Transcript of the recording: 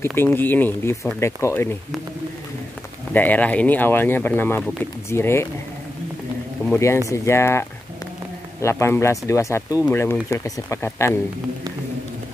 Bukit Tinggi ini, di Fort Deko ini. Daerah ini awalnya bernama Bukit Jire. Kemudian sejak 1821 mulai muncul kesepakatan.